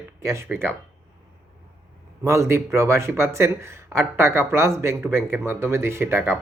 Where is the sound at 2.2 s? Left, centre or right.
Right.